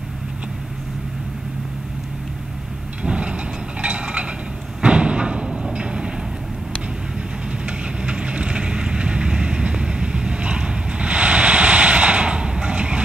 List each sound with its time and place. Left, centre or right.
3.0 s vehicle: right
3.8 s a sound: right
7.6 s vehicle: right